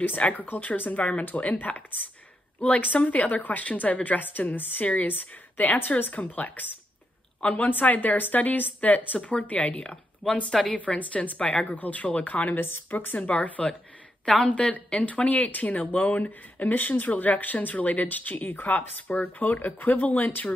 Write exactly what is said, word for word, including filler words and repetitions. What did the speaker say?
Agriculture's environmental impacts? Like some of the other questions I've addressed in this series, the answer is complex. On one side, there are studies that support the idea. One study, for instance, by agricultural economists Brooks and Barfoot, found that in twenty eighteen alone, emissions reductions related to G E crops were, quote, equivalent to